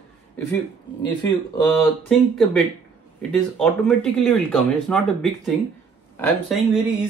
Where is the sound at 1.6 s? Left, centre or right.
Centre.